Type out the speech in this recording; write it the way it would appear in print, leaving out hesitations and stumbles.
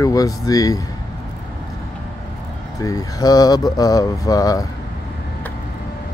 It was the hub of